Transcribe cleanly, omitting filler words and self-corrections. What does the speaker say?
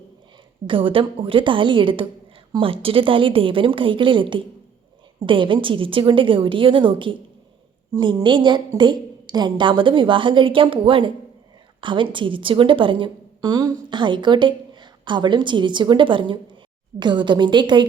ഗൗതം ഒരു താലിയെടുത്തു. മറ്റൊരു താലി ദേവനും കൈകളിലെത്തി. ദേവൻ ചിരിച്ചുകൊണ്ട് ഗൗരിയൊന്ന് നോക്കി. നിന്നെ ഞാൻ ദേ രണ്ടാമതും വിവാഹം കഴിക്കാൻ പോവാണ്, അവൻ ചിരിച്ചുകൊണ്ട് പറഞ്ഞു. ആയിക്കോട്ടെ, അവളും ചിരിച്ചുകൊണ്ട് പറഞ്ഞു. ഗൗതമിന്റെ കൈ.